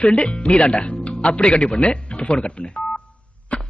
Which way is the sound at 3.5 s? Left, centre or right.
Left.